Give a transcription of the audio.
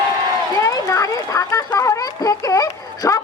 যেই নারী ঢাকা শহরে থেকে সব।